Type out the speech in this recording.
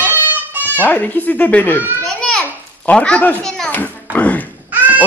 Hayır, ikisi de benim. Benim. Arkadaş. Al senin olsun.